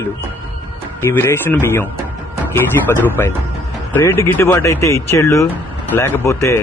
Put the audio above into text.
ఇవి రేషన్ బియ్యం, కేజీ 10 రూపాయలు. రేటు గిట్టుబాటు అయితే ఇచ్చేళ్ళు, లేకపోతే.